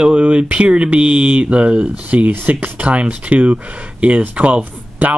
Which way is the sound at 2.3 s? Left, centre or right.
Right.